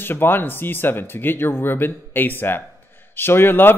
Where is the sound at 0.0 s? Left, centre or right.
Left.